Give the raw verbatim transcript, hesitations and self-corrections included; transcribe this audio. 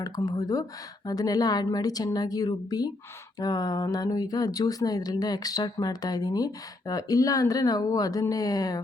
ಮಾಡ್ಕೊಬಹುದು. ಅದನ್ನೆಲ್ಲ ಆ್ಯಡ್ ಮಾಡಿ ಚೆನ್ನಾಗಿ ರುಬ್ಬಿ ನಾನು ಈಗ ಜ್ಯೂಸನ್ನ ಇದರಿಂದ ಎಕ್ಸ್ಟ್ರಾಕ್ಟ್ ಮಾಡ್ತಾಯಿದ್ದೀನಿ. ಇಲ್ಲ ಅಂದರೆ ನಾವು ಅದನ್ನೇ.